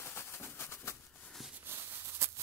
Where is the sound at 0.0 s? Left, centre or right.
Left.